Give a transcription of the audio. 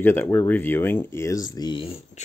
Figure that we're reviewing is the